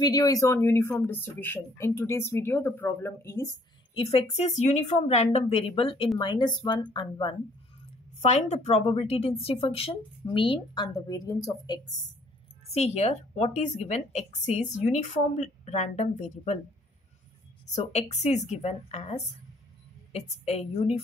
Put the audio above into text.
Video is on uniform distribution. In today's video, the problem is if x is uniform random variable in -1 and 1, find the probability density function, mean and the variance of x. See here, what is given? X is uniform random variable. So x is given as it's a uniform